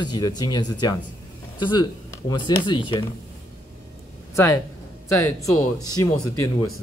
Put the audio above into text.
自己的经验是这样子，就是我们实验室以前在做 CMOS 电路的时